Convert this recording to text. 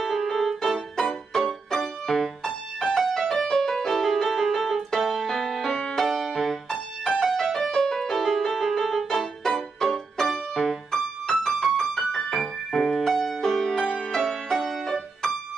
(no speech)